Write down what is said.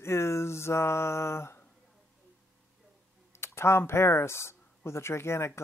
Is Tom Paris with a gigantic.